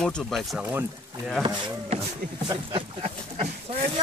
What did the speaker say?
Motorbikes are Honda. Yeah.